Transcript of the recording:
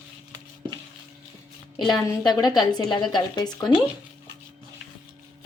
ఇలా అంతా కూడా కలిసేలాగా కలిపేసుకొని.